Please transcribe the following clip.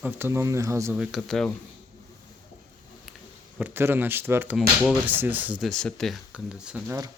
Автономний газовий котел. Квартира на четвертому поверсі з 10. Кондиціонер.